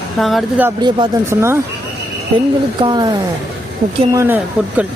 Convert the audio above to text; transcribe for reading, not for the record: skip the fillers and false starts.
நாங்கள் அடுத்தது அப்படியே பார்த்தோன்னு சொன்னால் பெண்களுக்கான முக்கியமான பொருட்கள்.